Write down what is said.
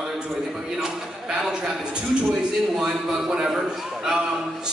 Toys, but you know, Battletrap is two toys in one, but whatever.